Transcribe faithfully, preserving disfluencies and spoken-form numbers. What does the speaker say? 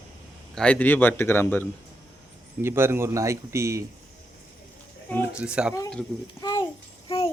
காயத்ரியே பாட்டுக்கிறான் பாருங்க. இங்கே பாருங்க, ஒரு நாய்க்குட்டி வந்துட்டு சாப்பிட்டுட்டு இருக்குது.